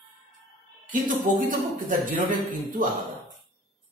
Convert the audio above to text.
কিন্তু প্রকৃতপক্ষে তার জিনোটাইপ কিন্তু আলাদা।